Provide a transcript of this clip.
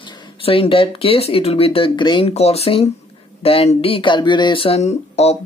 So in that case it will be the grain coursing, then decarburation of